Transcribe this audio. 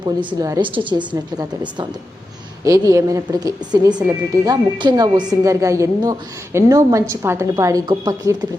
పోలీసులు అరెస్టు చేసినట్లుగా తెలుస్తోంది. ఏది ఏమైనప్పటికీ సినీ సెలబ్రిటీగా, ముఖ్యంగా ఓ సింగర్గా ఎన్నో ఎన్నో మంచి పాటలు పాడి గొప్ప కీర్తి.